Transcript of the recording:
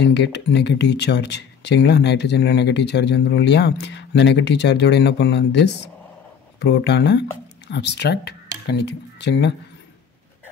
Get negative charge, சரிங்களா? நைட்ரஜனில் negative charge வந்துடும் இல்லையா? அந்த நெகட்டிவ் சார்ஜோட என்ன பண்ணும்? திஸ் புரோட்டானை அப்ஸ்ட்ராக்ட் பண்ணிக்கும், சரிங்களா?